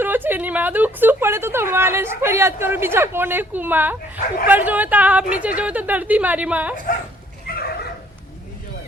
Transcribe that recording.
છે ની માં. દુઃખ સુખ પડે તો માને જ ફરિયાદ કરું, બીજા કોને કુમા? ઉપર જોવે તો આપ, નીચે જોવે તો ધરતી મારી માં.